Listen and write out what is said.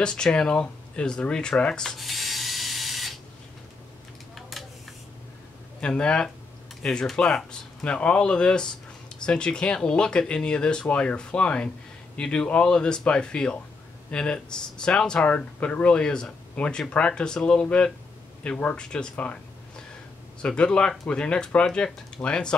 This channel is the retracts, and that is your flaps. Now all of this, since you can't look at any of this while you're flying, you do all of this by feel. And it sounds hard, but it really isn't. Once you practice it a little bit, it works just fine. So good luck with your next project. Lance.